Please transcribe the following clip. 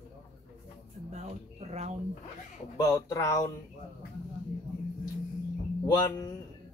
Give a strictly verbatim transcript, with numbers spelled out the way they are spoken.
About round. About round one.